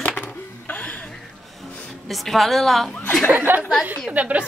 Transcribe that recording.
Nespálila. Zatím.